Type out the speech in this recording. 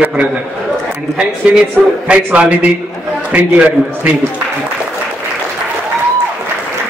Brother. And thanks Vinit, thanks Validi. Thank you very much. Thank you.